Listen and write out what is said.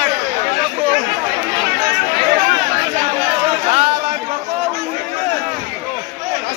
Abantu bakoowu.